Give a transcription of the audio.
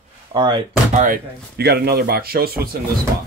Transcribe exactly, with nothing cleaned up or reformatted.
All right, all right. Okay. You got another box. Show us what's in this box.